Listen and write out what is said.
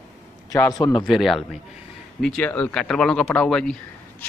490 रियाल में। नीचे अल्काटर वालों का पड़ा हुआ है जी।